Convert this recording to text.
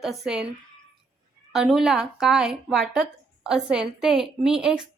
असेल, अनुला काय वाटत असेल ते मी एक.